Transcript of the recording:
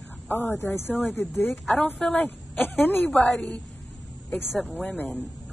Oh, did I sound like a dick? I don't feel like anybody except women.